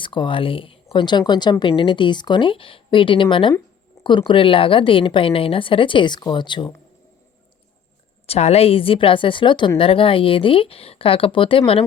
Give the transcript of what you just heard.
చేసుకోవాలి. కొంచెం కొంచెం పిండిని తీసుకొని వీటిని మనం కుర్కురేలాగా దేనిపైనైనా సరే చేసుకోవచ్చు. చాలా ఈజీ ప్రాసెస్లో తొందరగా అయ్యేది. కాకపోతే మనం